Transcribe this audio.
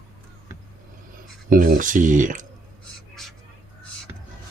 14